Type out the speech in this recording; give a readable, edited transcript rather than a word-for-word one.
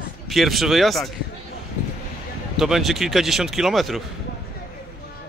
Pierwszy wyjazd? Tak. To będzie kilkadziesiąt kilometrów.